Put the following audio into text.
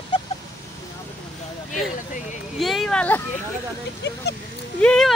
यही वाला, यही।